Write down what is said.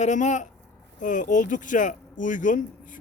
Tarıma oldukça uygun.